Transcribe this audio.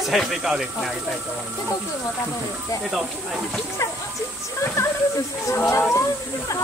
ちゃいスイカをですね、あげたいと思います。も食べるって。はい。